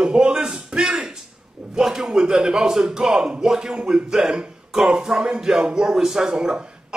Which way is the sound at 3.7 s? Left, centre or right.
Right.